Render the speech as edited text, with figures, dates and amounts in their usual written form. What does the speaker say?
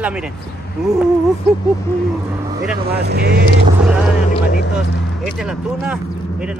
Miren. Miren nomás, qué chulada de animalitos. Esta es la tuna. Miren.